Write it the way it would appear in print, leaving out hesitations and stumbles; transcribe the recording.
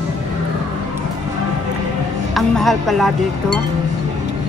Ang mahal pala dito.